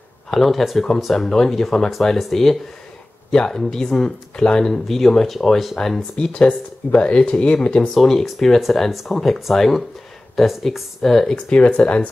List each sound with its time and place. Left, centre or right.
0.3 s speech: centre
6.3 s speech: left
7.9 s speech: centre
11.3 s speech: left